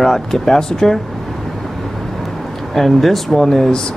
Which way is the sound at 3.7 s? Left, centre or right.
Centre.